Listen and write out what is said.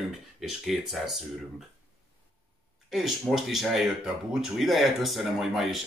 És kétszer szűrünk. És most is eljött a búcsú ideje, köszönöm, hogy ma is.